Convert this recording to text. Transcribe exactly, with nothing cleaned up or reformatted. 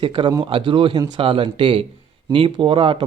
శిఖరము అధిరోహించాలంటే నీ పోరాటం.